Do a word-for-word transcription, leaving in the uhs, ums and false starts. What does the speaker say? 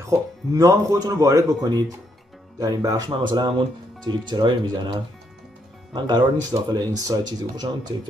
خب، نام خودتون رو وارد بکنید در این بخش. من مثلا همون تریک ترای رو می‌زنم. من قرار نیست داخل این سایت چیزی بفروشم. تریک.